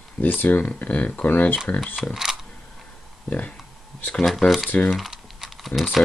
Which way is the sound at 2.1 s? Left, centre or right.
Centre.